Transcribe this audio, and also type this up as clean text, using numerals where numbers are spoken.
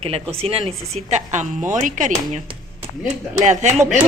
Que la cocina necesita amor y cariño. Mierda. Le hacemos.